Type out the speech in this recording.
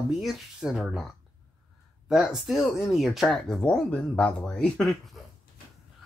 Be interested or not. That's still any attractive woman, by the way.